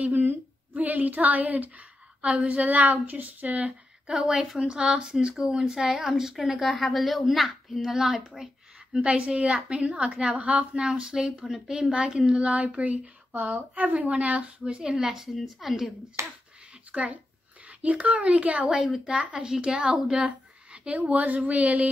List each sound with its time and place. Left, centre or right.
0.0 s speech: right
4.6 s a woman's voice: centre
9.0 s a woman's voice: right
14.7 s a woman's voice: centre
16.2 s speech: right
16.9 s a woman's voice: right
18.7 s a woman's voice: centre
19.1 s a woman's voice: right